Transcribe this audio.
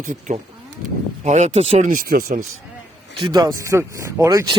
Tuttum. Hayata sorun istiyorsanız. Cidden orayı.